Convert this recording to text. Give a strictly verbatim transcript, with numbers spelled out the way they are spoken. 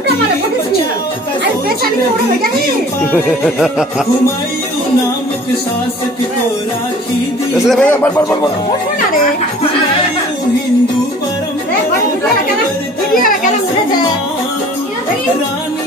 हुमायूं नामक शासक को राखी दी। हिंदू परंपरा। रानी।